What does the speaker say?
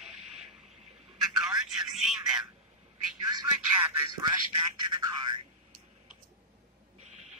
The guards have seen them. The Yzma Kappas rush back to the car.